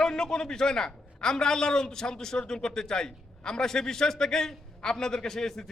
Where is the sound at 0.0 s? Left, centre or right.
Centre.